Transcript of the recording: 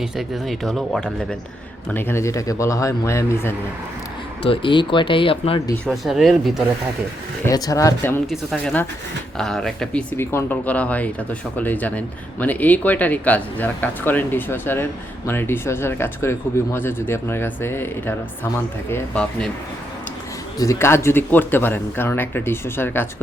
জিনিসটা দেখতেছেন, এটা হলো ওয়াটার লেভেল, মানে এখানে যেটাকে বলা হয় ময়া মিজানিয়া। তো এই কয়টাই আপনার ডিশওয়াশারের ভিতরে থাকে, এছাড়া আর তেমন কিছু থাকে না। আর একটা পিসিবি কন্ট্রোল করা হয়, এটা তো সকলেই জানেন। মানে এই কয়টারই কাজ, যারা কাজ করেন ডিশওয়াশারের, মানে ডিশওয়াশারের কাজ করে খুবই মজা যদি আপনার কাছে এটার সামান থাকে বা আপনি যদি কাজ করতে পারেন, কারণ একটা ডিশওয়াশারের কাজ।